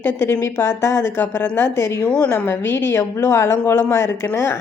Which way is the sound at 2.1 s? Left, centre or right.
Centre.